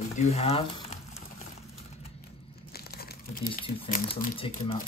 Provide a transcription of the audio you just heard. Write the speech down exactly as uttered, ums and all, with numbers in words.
We do have these two things. Let me take them out.